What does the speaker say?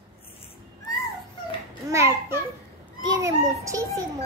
Marte tiene muchísimos.